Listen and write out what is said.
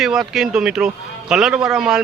વાત કરીએ તો મિત્રો, કલરવાળા માલ.